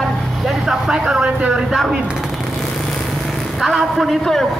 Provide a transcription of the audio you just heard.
Yang disampaikan oleh teori Darwin. Kalaupun itu